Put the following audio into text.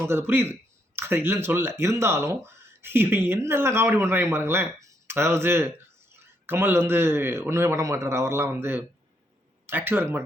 நமக்கு அது புரியுது, அது இல்லைன்னு சொல்லல. இருந்தாலும் இவன் என்னெல்லாம் காமெடி பண்ணுறாங்க பாருங்களேன். அதாவது கமல் வந்து ஒன்றுமே பண்ண மாட்டார், அவரெல்லாம் வந்து ஆக்டிவாக இருக்க மாட்டார்.